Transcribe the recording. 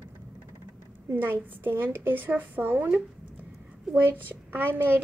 nightstand is her phone, which I made.